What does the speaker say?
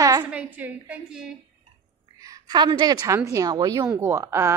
Nice to meet you. Thank you. 他们这个产品啊，我用过。